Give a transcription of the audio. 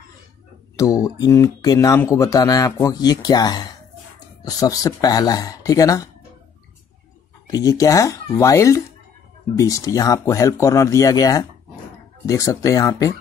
तो इनके नाम को बताना है आपको कि ये क्या है। तो सबसे पहला है, ठीक है ना, तो ये क्या है? Wild beast. यहाँ आपको हेल्प कॉर्नर दिया गया है, देख सकते हैं यहाँ पे।